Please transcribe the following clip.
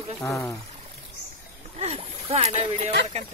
ಹಾ. ಅಣ್ಣ ವಿಡಿಯೋ ಮಾಡ್ಕೊಂತ.